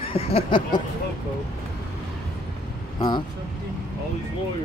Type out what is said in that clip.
Huh? All these lawyers.